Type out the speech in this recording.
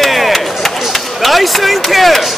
나이스 인태.